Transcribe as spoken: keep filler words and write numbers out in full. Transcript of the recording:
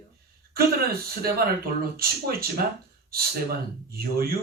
그들은 스데반을 돌로 치고 있지만 스데반은 여유.